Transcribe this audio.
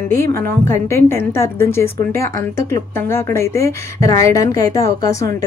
మనం కంటెంట్ ఎంత అర్థం చేసుకుంటే అంత క్లుప్తంగా అక్కడైతే రాయడానికి అయితే అవకాశం ఉంటుంది.